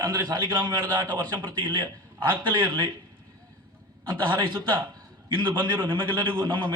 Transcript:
ಅಂದರೆ ಸಾಲಿಗ್ರಾಮ ಮೇಳದ ಆಟ ವರ್ಷಂಪ್ರತಿ ಇಲ್ಲಿ ಆಗ್ತಲೇ ಇರಲಿ ಅಂತ ಹಾರೈಸುತ್ತಾ, ಇಂದು ಬಂದಿರೋ ನಿಮಗೆಲ್ಲರಿಗೂ ನಮ್ಮ.